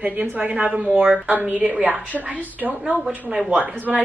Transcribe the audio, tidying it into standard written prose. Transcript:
Opinion so I can have a more immediate reaction. I just don't know which one I want because when I